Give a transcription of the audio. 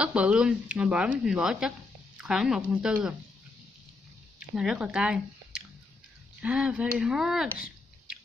Ớt bự luôn, mình bỏ chắc khoảng 1/4 rồi. Mà rất là cay. Ah, very hot.